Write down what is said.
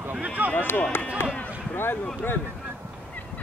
Хорошо. Правильно, правильно.